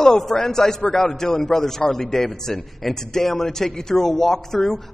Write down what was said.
Hello friends, Iceberg out at Dillon Brothers Harley Davidson, and today I'm going to take you through a walkthrough